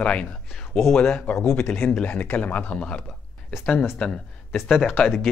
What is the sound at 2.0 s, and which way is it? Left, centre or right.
Speech, left.